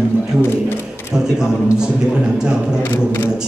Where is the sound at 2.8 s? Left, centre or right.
Left.